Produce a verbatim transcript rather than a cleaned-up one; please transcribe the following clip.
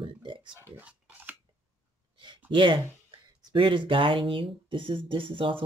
Of the deck, Spirit. Yeah, Spirit is guiding you. This is this is also